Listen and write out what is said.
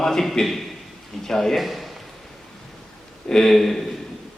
Dramatik bir hikaye.